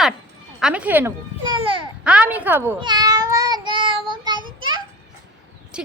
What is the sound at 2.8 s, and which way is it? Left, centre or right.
Meow, centre.